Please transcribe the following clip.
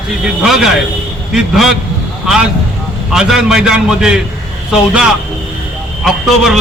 जी धग आहे ती धग आज आझाद मैदानमध्ये 14 ऑक्टोबरला.